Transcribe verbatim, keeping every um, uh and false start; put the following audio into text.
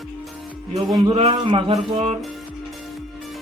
প্রিয় বন্ধুরা, মাখার পর।